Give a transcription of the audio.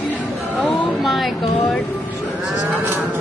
Oh my God.